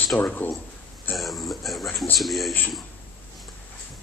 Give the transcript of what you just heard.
Historical reconciliation.